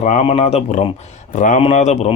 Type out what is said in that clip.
Ramanathapuram.